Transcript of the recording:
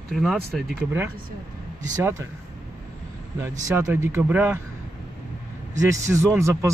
13 декабря? 10. Да, 10 декабря. Здесь сезон запоздал.